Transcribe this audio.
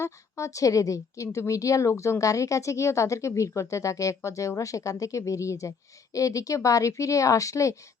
ছেড়ে দেয়। কিন্তু মিডিয়ার লোকজন গাড়ির কাছে গিয়েও তাদেরকে ভিড় করতে থাকে। এক পর্যায়ে ওরা সেখান থেকে বেরিয়ে যায়। এদিকে বাড়ি ফিরে আসলে।